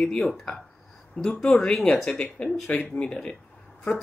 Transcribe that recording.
দিয়ে ওঠা। দুটো রিং আছে দেখবেন শহীদ মিনারে।